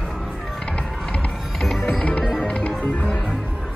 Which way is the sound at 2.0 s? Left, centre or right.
Left.